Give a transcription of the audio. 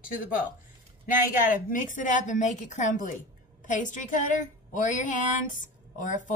To the bowl. Now you got to mix it up and make it crumbly. Pastry cutter or your hands or a fork.